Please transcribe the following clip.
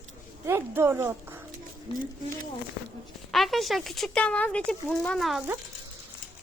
Ve Doruk. Arkadaşlar, küçükten vazgeçip bundan aldım.